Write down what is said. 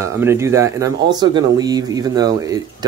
I'm going to do that, and I'm also going to leave, even though it